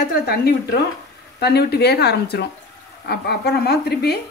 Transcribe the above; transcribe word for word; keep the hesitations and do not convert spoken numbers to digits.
நேரத்தில் தண்ணி விட்டுரும். தண்ணி விட்டு வேக ஆரம்பிச்சிரும். அப் அப்புறம் நம்ம திருப்பி.